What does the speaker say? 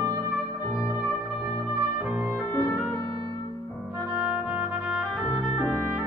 (no speech)